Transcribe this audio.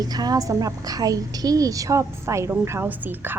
ค่ะสำหรับใครที่ชอบใส่รองเท้าสีขาว